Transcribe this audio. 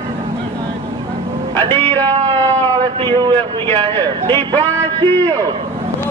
I need, let's see who else we got here. Need Brian Shields.